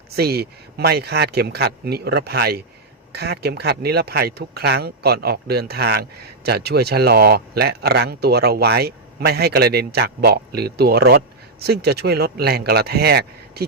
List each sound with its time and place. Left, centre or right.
0.2 s speech: right